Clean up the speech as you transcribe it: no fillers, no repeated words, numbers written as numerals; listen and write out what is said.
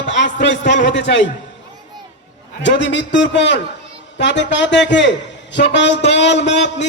আশ্রয়স্থল হতে চাই। যদি মৃত্যুর পর কাঁধে কাঁধ রেখে সকল দল মত।